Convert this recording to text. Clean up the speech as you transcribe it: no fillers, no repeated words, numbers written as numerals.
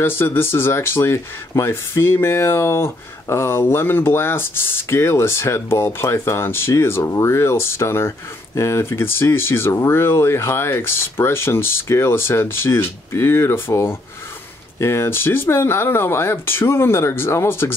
This is actually my female Lemon Blast Scaleless head ball python. She is a real stunner. And if you can see, she's a really high expression scaleless head. She is beautiful. And she's been, I don't know, I have two of them that are almost